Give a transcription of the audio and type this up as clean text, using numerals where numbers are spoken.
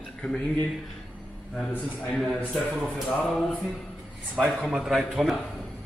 Können wir hingehen. Das ist ein Stefano Ferrara Ofen, 2,3 Tonnen.